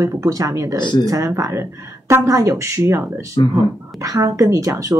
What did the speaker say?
卫福部下面的财团法人，当他有需要的时候，他跟你讲说。